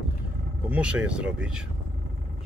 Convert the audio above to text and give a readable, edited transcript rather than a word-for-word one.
Bo muszę je zrobić.